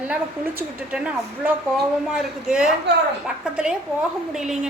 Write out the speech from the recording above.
எல்லாம் குளிச்சு விட்டுட்டேன்னா அவ்வளோ கோபமாக இருக்குது. பக்கத்துலேயே போக முடியலைங்க.